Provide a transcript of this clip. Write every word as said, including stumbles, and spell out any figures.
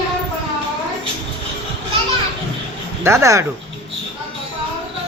દાદા હાટું.